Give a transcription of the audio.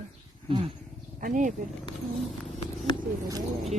อันนี้เป็น สีอะไร